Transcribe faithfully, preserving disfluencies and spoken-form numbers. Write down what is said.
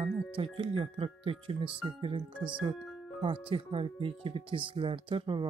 Atagül, Yaprak Dökümü, Sefirin Kızı, Fatih Harbiye gibi dizilerde rol